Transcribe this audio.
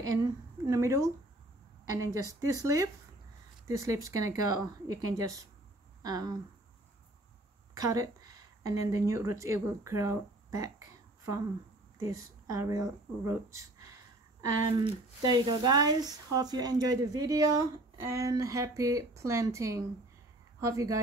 In the middle, and then just this leaf, this leaf's gonna go. You can just cut it, and then the new roots, it will grow back from these real roots. There you go, guys. Hope you enjoyed the video and happy planting. Hope you guys.